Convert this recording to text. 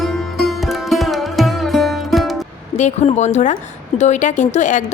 দেখুন বন্ধুরা, দইটা কিন্তু একদম।